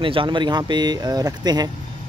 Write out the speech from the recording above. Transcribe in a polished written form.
जानवर यहाँ पे रखते हैं।